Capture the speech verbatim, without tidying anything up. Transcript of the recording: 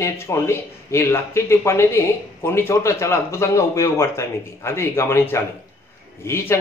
నేర్చుకోండి. ఈ lucky tip అనేది కొన్ని చోట్ల చాలా అద్భుతంగా ఉపయోగపడతాయి మీకు, అది గమనించాలి. ఈచ్.